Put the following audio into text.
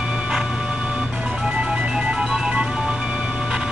(no speech)